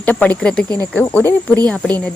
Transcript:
படிக்கிறதுக்கு எனக்கு உதவி புரிய அப்படின்னு.